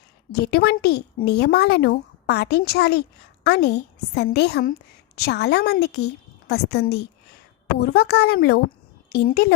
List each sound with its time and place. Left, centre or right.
0.3 s a woman's voice: left